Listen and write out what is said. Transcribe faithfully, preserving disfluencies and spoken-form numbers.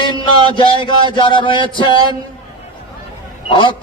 বিভিন্ন জায়গায় যারা রয়েছেন।